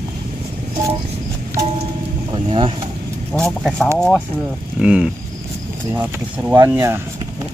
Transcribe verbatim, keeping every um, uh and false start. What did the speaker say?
Pokoknya Oh, pakai saus. Hmm. Lihat keseruannya.